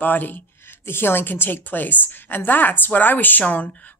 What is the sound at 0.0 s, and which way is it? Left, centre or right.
A woman's voice, left.